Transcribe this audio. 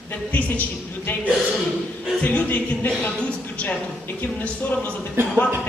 Де тисячі людей працюють. Це люди, які не крадуть з бюджету, яким не соромно задекларувати.